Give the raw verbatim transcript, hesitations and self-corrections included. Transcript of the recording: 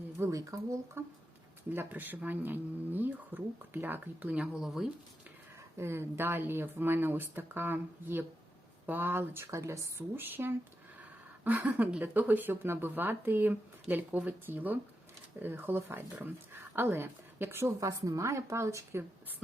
Велика голка для пришивання ніг, рук, для кріплення голови. Далі в мене ось така є паличка для суші, для того, щоб набивати лялькове тіло холофайбером. Але якщо у вас немає палички,